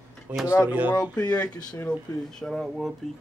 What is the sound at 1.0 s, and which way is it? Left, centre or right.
Speech, left.